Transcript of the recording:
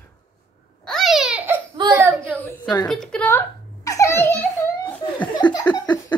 Hayır. Böyle yapacağız. Sen yap. Küçük kral. Hayır.